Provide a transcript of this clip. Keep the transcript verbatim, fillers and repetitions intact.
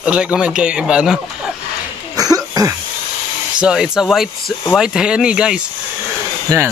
Recommend kayo iba, no? So, it's a white white henny, guys. Yan.